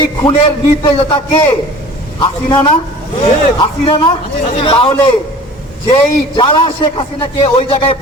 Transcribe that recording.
এই খুনের নির্দেশদাতা কে? হাসিনা না? হাসিনা না? তাহলে যেই যারা শেখ হাসিনাকে ওই জায়গায়